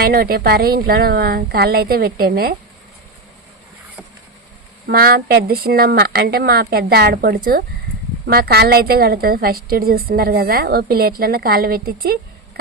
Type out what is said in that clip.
ఆయన ఒకటే పారి ఇంట్లో కాళ్ళు అయితే పెట్టామే. మా పెద్ద చిన్నమ్మ అంటే మా పెద్ద ఆడపడుచు మా కాళ్ళు అయితే కడుతుంది. ఫస్ట్ చూస్తున్నారు కదా, ఓ ప్లేట్లన్న కాళ్ళు పెట్టించి.